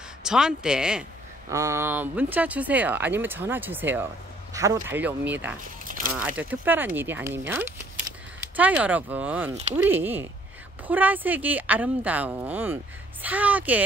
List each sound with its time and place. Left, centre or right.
0.2 s speech: centre
5.9 s a sound: right
6.1 s speech: centre